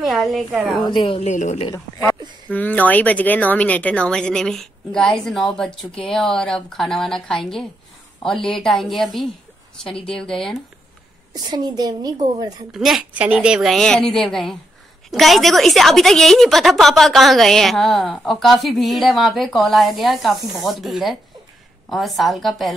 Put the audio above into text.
यार लेकर आओ। ले लो ले लो। 9 ही बज गए, 9 मिनट है 9 बजने में। गाइस 9 बज चुके हैं और अब खाना वाना खाएंगे और लेट आएंगे। अभी शनिदेव गए हैं ना? शनिदेव नहीं, गोवर्धन। शनिदेव गए हैं, शनिदेव गए हैं। गाइस देखो, इसे अभी तक यही नहीं पता पापा कहाँ गए हैं। हाँ, और काफी भीड़ है वहाँ पे, कॉल आया गया, काफी बहुत भीड़ है। और साल का पहला।